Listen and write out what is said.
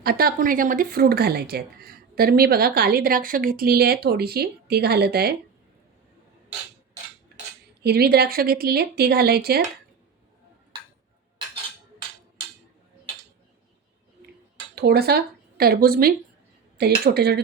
आता आपण ह्याच्यामध्ये फ्रूट घालायचे आहेत. तर मी बघा काली द्राक्ष घेतलेली आहे थोडीशी, ती घालत आहे. हिरवी द्राक्ष घेतलेली आहेत ती घालायची आहेत. थोडासा टरबूज मी त्याचे छोटे छोटे.